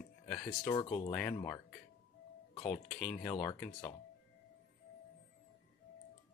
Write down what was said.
A historical landmark called Cane Hill, Arkansas.